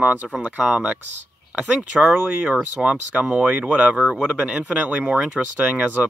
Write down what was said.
Monster from the comics. I think Charlie, or Swamp Scumoid, whatever, would have been infinitely more interesting as a